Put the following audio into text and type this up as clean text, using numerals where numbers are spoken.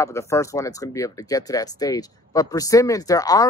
The first one that's going to be able to get to that stage. But persimmons, there are.